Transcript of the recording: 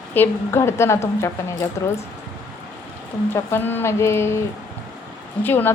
हे घडतं ना तुमच्या पण याच्यात रोज, तुमच्या पण म्हणजे जीवनात.